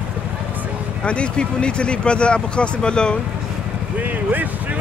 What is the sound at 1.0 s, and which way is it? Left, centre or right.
Speech, left.